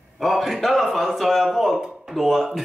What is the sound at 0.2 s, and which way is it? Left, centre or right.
Speech, centre.